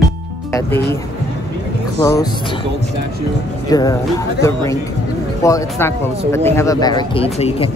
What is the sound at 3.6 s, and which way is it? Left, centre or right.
Speech, centre.